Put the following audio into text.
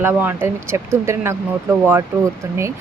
బాగుంటుంది. మీకు చెప్తుంటేనే నాకు నోట్లో వాటర్ ఊరుతున్నాయి.